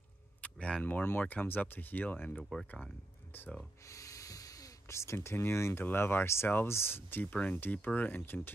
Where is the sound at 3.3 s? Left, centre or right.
Left.